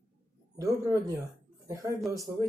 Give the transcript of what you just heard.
Доброго дня! Нехай благословить.